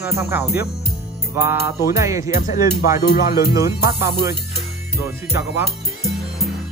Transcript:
tham khảo tiếp. Và tối nay thì em sẽ lên vài đôi loa lớn lớn bát 30. Rồi xin chào các bác.